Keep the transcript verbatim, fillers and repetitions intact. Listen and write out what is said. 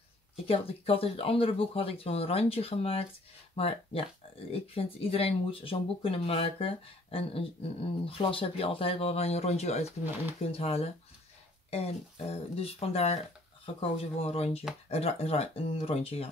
Ik, heb, ik had in het andere boek had ik zo'n randje gemaakt. Maar ja, ik vind iedereen moet zo'n boek kunnen maken. En een, een glas heb je altijd wel waar je een rondje uit kunt halen. En uh, dus vandaar gekozen voor een rondje. Een, een, een rondje, ja.